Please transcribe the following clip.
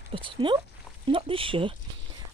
But no, not this year.